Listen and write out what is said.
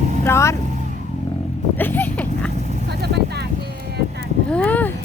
ร้อน เขาจะไปตากแดดตาก